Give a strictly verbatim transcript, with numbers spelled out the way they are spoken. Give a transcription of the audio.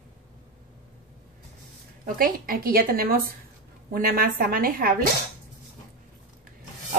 Ok, aquí ya tenemos una masa manejable.